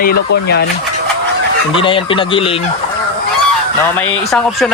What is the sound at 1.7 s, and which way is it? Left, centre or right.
Speech, centre.